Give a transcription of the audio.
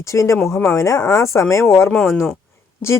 കിച്ചുവിന്റെ മുഖം അവന് ആ സമയം ഓർമ്മ വന്നു.